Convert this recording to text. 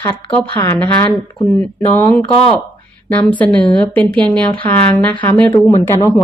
ขัดก็ผ่านนะคะ คุณน้องก็นำเสนอเป็นเพียงแนวทางนะคะ ไม่รู้เหมือนกันว่าหวย